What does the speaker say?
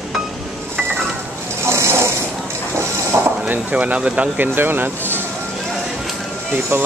And into another Dunkin' Donuts. People